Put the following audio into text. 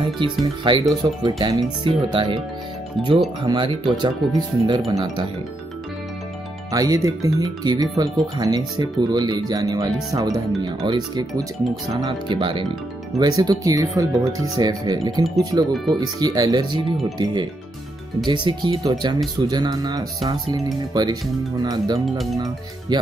है कि इसमें high dose of vitamin C होता है, जो हमारी त्वचा को भी सुंदर बनाता है। आइए देखते हैं कीवी फल को खाने से पूर्व ले जाने वाली सावधानियां और इसके कुछ नुकसानात के बारे में। वैसे तो कीवी फल बहुत ही सेफ है, लेकिन कुछ लोगों को इसकी एलर्जी भी होती है, जैसे कि त्वचा में सूजन आना, सांस लेने में परेशानी होना, दम लगना या।